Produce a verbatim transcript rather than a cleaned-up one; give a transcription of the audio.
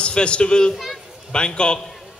Festival, Bangkok.